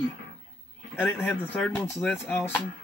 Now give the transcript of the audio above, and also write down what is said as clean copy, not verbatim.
I didn't have the third one, so that's awesome.